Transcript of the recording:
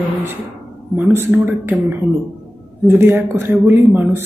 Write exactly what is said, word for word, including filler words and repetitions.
হয়েছে। মানুষ সিনেমাটা কেমন হলো? যদি এক কথায় বলি, মানুষ।